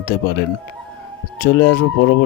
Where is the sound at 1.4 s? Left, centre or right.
Left.